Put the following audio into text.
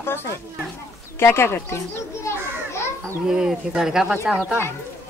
क्या क्या करती हैं? अब ये लड़का बच्चा होता है।